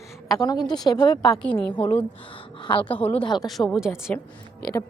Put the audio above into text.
এখনও কিন্তু সেভাবে পাকিনি, হলুদ, হালকা হলুদ হালকা সবুজ আছে। এটা।